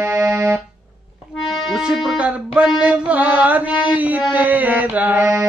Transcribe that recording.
उसी प्रकार बनवारी तेरा।